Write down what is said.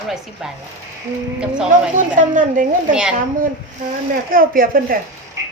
310 บาทละ กับ200 ลงทุนซ้ำนั่นได้เงินตั้ง แม่น 30,000แม่คือเอาเปรียบเพิ่นแท้